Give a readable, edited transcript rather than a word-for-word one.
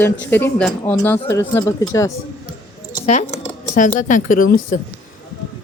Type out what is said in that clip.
Çıkarayım da ondan sonrasına bakacağız. Sen? Sen zaten kırılmışsın.